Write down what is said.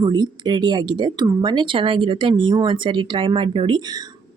ಹುಳಿ ರೆಡಿಯಾಗಿದೆ. ತುಂಬಾ ಚೆನ್ನಾಗಿರುತ್ತೆ. ನೀವು ಒಂದ್ಸರಿ ಟ್ರೈ ಮಾಡಿ ನೋಡಿ.